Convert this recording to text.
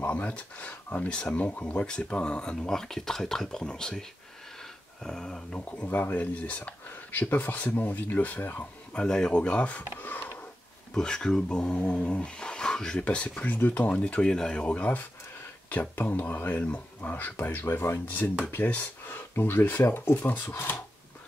Noir mat, hein, mais ça manque, on voit que c'est pas un noir qui est très très prononcé. Donc on va réaliser ça. J'ai pas forcément envie de le faire à l'aérographe, parce que bon, je vais passer plus de temps à nettoyer l'aérographe qu'à peindre réellement. Hein, je sais pas, je vais avoir une dizaine de pièces, donc je vais le faire au pinceau.